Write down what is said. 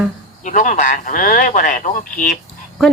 อยู่โรงพยาบาลก็เลยบ่ได้ลงคลิป